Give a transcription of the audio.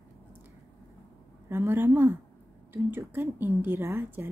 Rama-rama, tunjukkan Indira jalan.